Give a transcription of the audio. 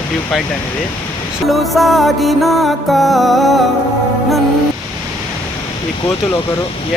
View point అనేది. సాగినాక ఈ కోతులు ఒకరు.